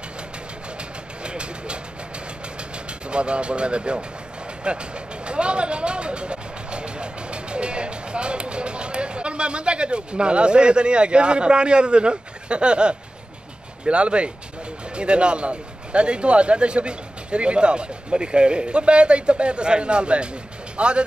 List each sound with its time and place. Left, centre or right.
0.7 s vehicle: right
2.9 s speech: right
4.6 s vehicle: right
13.8 s speech: right